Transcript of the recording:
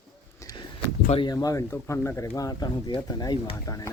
ફરી એમ આવે ને તોફાન ન કરે. વાં અટાણ સુધી હતા ને આવ્યા અટાણે.